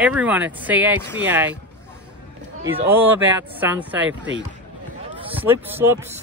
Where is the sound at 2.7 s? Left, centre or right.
Centre.